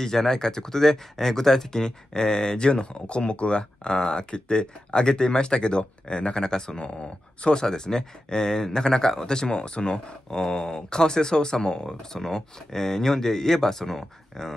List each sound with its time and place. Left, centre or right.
0.0 s speech: centre
6.8 s speech: left
7.6 s speech: left